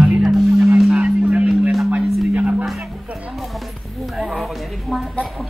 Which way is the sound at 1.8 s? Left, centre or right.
Right.